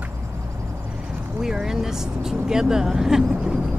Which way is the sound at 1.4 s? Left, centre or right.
Centre.